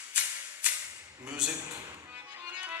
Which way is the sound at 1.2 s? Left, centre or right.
Centre.